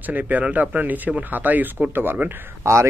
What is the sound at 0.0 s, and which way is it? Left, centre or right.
Speech, right.